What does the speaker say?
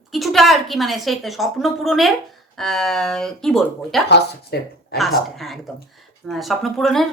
কিছুটা আর কি, মানে সেই স্বপ্ন পূরণের কি বলবো এটা? First step. First, হ্যাঁ একদম, স্বপ্ন পূরণের।